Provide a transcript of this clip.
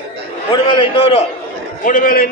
3200, 3200.